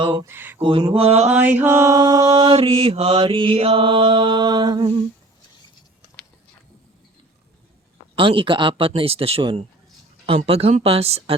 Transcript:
Kun waay hari-harian. Ang ikaapat na istasyon, ang paghampas at